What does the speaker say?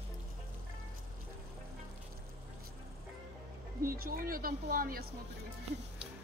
Ничего у нее там план, я смотрю.